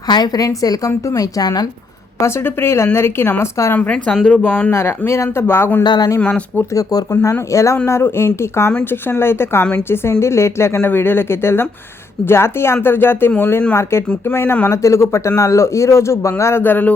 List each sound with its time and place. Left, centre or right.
0.1 s a woman's voice: left
2.2 s speech: left
3.8 s a woman's voice: centre
4.4 s speech: centre
4.7 s speech: left
5.8 s speech: left
6.1 s speech: centre
7.1 s speech: left